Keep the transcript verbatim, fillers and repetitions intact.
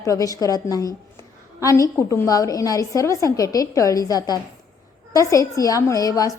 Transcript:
प्रवेश करत नाही आणि कुटुंबावर येणारी सर्व संकटे टळली जातात. तसेच यामुळे वास्तू.